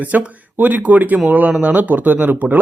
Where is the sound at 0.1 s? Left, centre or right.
Right.